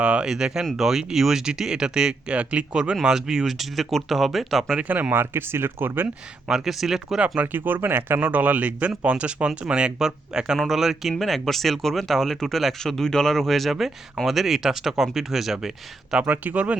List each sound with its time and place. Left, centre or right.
0.0 s speech: centre
4.8 s speech: right
5.2 s speech: right
6.5 s speech: centre
7.4 s speech: right
8.2 s speech: right; by 15.5 s centre
16.1 s speech: right